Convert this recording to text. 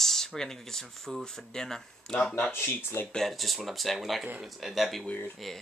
We're going to go get some food for dinner. Not sheets like bed. Just what I'm saying. We're not going to. That'd be weird. Yeah.